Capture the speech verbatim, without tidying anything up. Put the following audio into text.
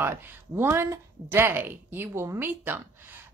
One day you will meet them.